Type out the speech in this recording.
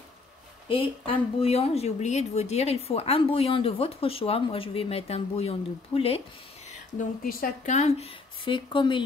Et un bouillon, j'ai oublié de vous dire, il faut un bouillon de votre choix. Moi, je vais mettre un bouillon de poulet. Donc, chacun fait comme il.